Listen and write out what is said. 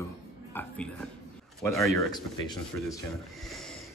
Al final. What are your expectations for this channel?